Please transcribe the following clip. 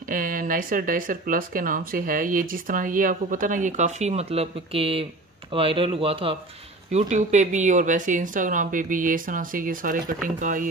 Nicer dicer plus के नाम से है ये। जिस तरह ये आपको पता ना, ये काफ़ी मतलब कि वायरल हुआ था यूट्यूब पे भी और वैसे इंस्टाग्राम पे भी। ये इस तरह से ये सारे कटिंग का ये।